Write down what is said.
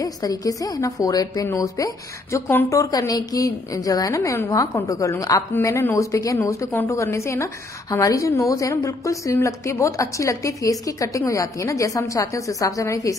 इस तरीके से है ना, फोरहेड पे, नोज पे जो कॉन्टोर करने की जगह है ना, मैं वहां कॉन्टोर कर लूंगी। आप मैंने नोज पे किया, नोज पे कॉन्टोर करने से है ना हमारी जो नोज है ना बिल्कुल स्लिम लगती है, बहुत अच्छी लगती है, फेस की कटिंग हो जाती है ना, जैसा हम चाहते हैं उस हिसाब से हमारी फेस।